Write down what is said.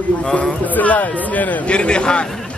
It's live, CNN. Getting it hot.